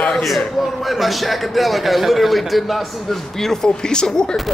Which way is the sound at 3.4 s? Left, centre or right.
Centre.